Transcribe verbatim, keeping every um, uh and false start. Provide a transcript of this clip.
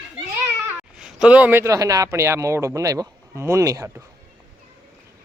તો જો મિત્રો, હે ને આપણે આ મોવડો બનાવ્યો મુન્ની હાટું.